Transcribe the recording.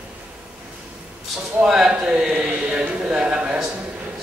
Så tror jeg, at jeg lige vil lade hr. Madsen.